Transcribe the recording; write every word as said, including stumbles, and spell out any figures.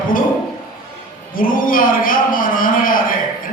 అప్పుడు గురువు గారుగా మా నాన్నగారే.